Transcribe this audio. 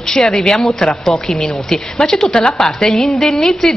Ci arriviamo tra pochi minuti, ma c'è tutta la parte degli indennizzi.